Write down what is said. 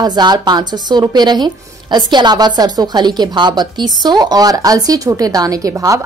1500 रुपए रहे। इसके अलावा सरसों खली के भाव 3200 और अलसी छोटे दाने के भाव